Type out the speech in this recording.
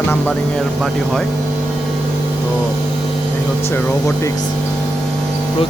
নাম্বারিংয়ের বাটি হয়। তো এই হচ্ছে রোবোটিক্স।